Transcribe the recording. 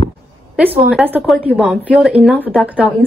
This one, best quality one, filled enough duck down.